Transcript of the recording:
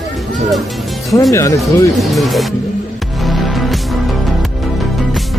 사람이 안에 들어있는 것 같은데?